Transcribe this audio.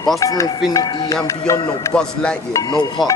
Buzz for infinity and beyond, no Buzz Lightyear, no heart.